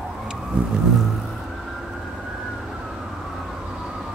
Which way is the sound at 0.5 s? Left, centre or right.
Right.